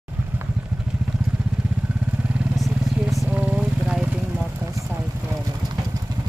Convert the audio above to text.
6 years old, riding motorcycle.